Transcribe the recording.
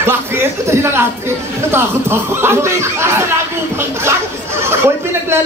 Bakit? Dali lang ate, natakot ako. Ate, salagubang ka? Hoy, pinagla.